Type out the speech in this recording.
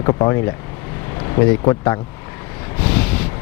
กระเป๋านี่แหละ ไม่ได้กดตังค์